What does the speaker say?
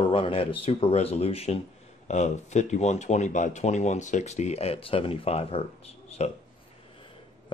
We're running at a super resolution of 5120 by 2160 at 75 hertz. So.